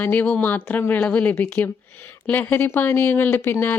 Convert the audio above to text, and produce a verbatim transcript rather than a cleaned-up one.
ധാന്യവും മാത്രം വിളവ് ലഭിക്കും. ലഹരിപാനീയങ്ങളുടെ പിന്നാലെ.